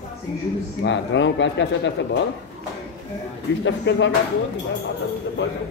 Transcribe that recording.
Ladrão, quase que acerta essa bola. O bicho tá ficando vagabundo, vai matando muita bola.